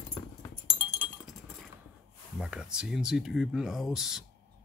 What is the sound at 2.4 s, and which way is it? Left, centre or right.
Speech, centre.